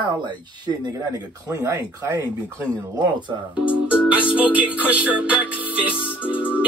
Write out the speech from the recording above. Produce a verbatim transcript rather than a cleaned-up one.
Like, shit, nigga, that nigga clean. I ain't, I ain't been clean in a long time. I smoke it kush for breakfast.